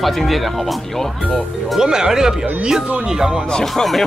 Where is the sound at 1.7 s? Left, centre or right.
Centre.